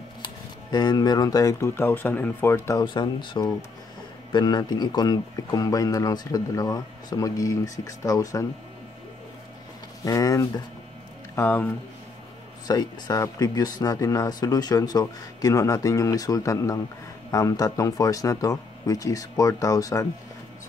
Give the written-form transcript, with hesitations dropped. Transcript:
And meron tayong 2,000 and 4,000. So, pwede natin i-combine na lang sila dalawa. So, magiging 6,000. And sa previous natin na solution, so, kinuha natin yung resultant ng tatlong force na to, which is 4,000.